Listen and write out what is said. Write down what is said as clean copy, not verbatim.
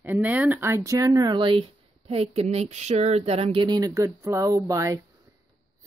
And then I generally take and make sure that I'm getting a good flow by